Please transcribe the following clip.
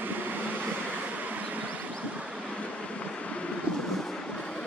(no speech)